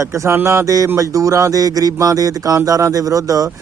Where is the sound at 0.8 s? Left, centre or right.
Right.